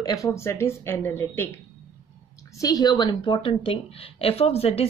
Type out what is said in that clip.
F of z is analytic. See here one important thing, f of z is